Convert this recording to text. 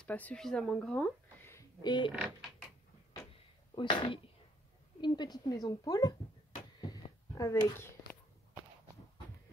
Pas suffisamment grand. Et aussi une petite maison de poule avec.